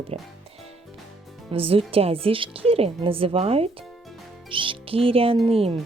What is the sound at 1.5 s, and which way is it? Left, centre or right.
Speech, right.